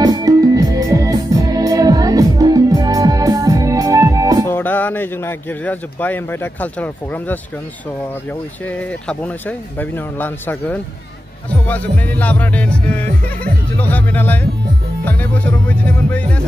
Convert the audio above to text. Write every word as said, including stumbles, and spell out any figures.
स' दा नै जोंना गिर्जाया जोब्बाय, ओमफ्राय दा कालसारेल प्रग्राम जासिगोन। स' बेयाव एसे थाबावनोसै, ओमफ्राय बिनि उनाव लान्च जागोन। सभा जोबनायनि लाब्रा डेन्सनो बिदिल' गामि नालाय, थांनाय बोसोरावबो बिदिनो मोनबाय ना।